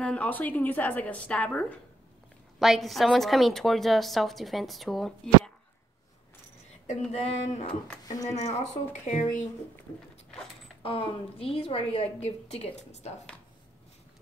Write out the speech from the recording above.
And also you can use it as like a stabber. Like if someone's coming towards us, self-defense tool. Yeah. And then I also carry these where I like give tickets and stuff.